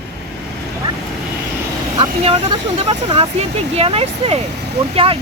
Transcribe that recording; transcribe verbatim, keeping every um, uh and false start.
আপনি আমার কথা শুনতে পাচ্ছেন? আসিয়ার কি জ্ঞান আসছে? ওর কি আর?